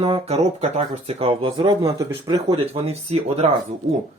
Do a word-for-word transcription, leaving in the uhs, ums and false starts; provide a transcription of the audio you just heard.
Коробка також цікаво була зроблена, тобі ж приходять вони всі одразу у